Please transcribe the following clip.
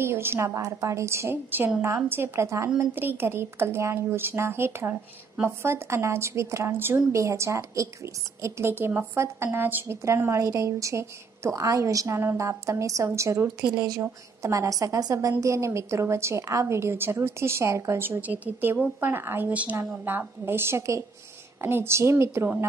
યોજના બહાર પાડી છે, જેનું નામ છે પ્રધાનમંત્રી ગરીબ કલ્યાણ યોજના હેઠળ મફત અનાજ વિતરણ જૂન 2021, એટલે કે મફત અનાજ વિતરણ મળી રહ્યું છે. તો આ યોજનાનો લાભ તમે સૌ જરૂરથી લેજો. તમારા સગા સંબંધી અને મિત્રો વચ્ચે આ વિડીયો જરૂરથી શેર કરજો, જેથી તેઓ પણ આ યોજનાનો લાભ લઈ શકે. અને જે મિત્રો